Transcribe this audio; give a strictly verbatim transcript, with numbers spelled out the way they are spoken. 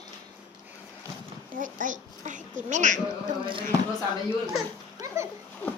เอ้ยเอ้ยจิบไม่หนัก โอ้ยโอ้ยโอ้ยโทรศัพท์อายุ